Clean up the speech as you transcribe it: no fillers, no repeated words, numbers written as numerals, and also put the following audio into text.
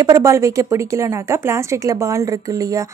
paper பால் வைக்க பிடிக்கலனாக்கா பிளாஸ்டிக்கில் பால் இருக்கு இல்லையா,